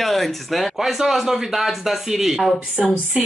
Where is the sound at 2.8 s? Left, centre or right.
Centre.